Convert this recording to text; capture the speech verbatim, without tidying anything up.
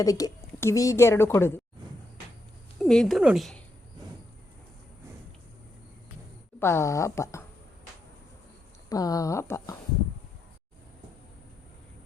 ಅದಕ್ಕೆ ಕಿವಿಗೆ ಎರಡು ಕೊಡೋದು. ಇದು ನೋಡಿ, ಪಾಪ ಪಾಪ.